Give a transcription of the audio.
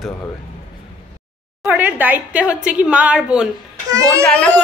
হবে। ঘরের দায়িত্বে হচ্ছে কি মা আর বোন। বোন রান্না।